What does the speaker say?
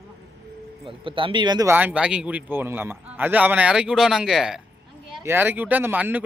இப்போ தம்பி வந்து வாக்கிங் கூட்டிகிட்டு போகணுங்களாமா. அது அவனை இறக்கி விடணும். அங்கே இறக்கி விட்டு அந்த மண்ணு.